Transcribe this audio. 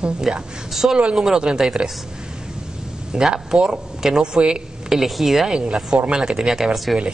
Ya, solo al número 33. Ya, porque no fue elegida en la forma en la que tenía que haber sido elegida.